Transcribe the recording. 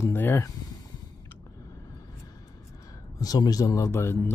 In there. And somebody's done a little bit of